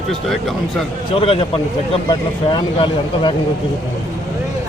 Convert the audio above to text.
యొక్క అంశాలు. చివరిగా చెప్పండి, జగ్గంపేటలో ఫ్యాన్ గాలి ఎంత వేగంగా తిరుగుతుంది?